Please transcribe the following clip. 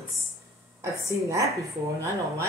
I've seen that before and I don't like.